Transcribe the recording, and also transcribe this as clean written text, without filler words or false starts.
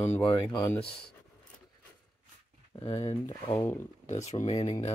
Wiring harness, and all that's remaining now.